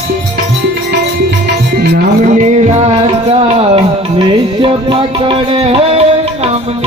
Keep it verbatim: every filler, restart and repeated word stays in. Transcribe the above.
નામની રાતા નિશ પકડે નામની.